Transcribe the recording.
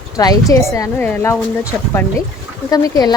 Try చేశాను. ఎలా ఉందో చెప్పండి. ఇంకా మీకు ఎలా.